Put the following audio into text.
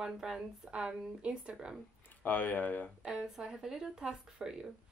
One Brand's Instagram. Oh yeah. So I have a little task for you.